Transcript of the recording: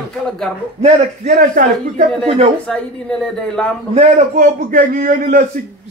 Kala garɗo. Nee na yeneen taalib ku képp ku ñëw. Sa yiiɗi nelede e lamɗo. Nee na boo bëggee ñu yónni la si.